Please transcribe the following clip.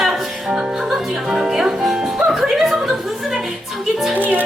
한밤중에 안 그럴게요. 그림에서 보던 분수대 저기 장이.